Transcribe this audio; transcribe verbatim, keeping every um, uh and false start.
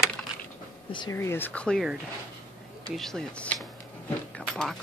This area is cleared. Usually it's got boxes.